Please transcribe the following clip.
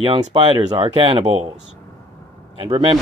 Young spiders are cannibals. And remember,